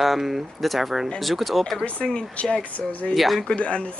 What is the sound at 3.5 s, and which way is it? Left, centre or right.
Speech, left.